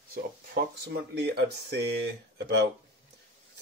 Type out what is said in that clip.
So approximately, I'd say about